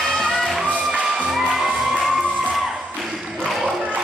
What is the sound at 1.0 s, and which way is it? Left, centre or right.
Music, centre.